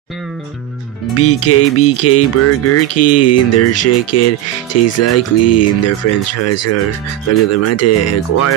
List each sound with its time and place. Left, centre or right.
1.1 s speech: left